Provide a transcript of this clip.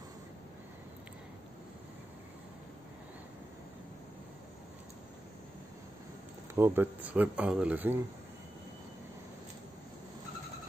פה בית רב אריה לוין.